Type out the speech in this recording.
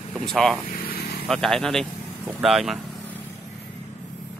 Cùng so. Thôi kệ nó đi, cuộc đời mà.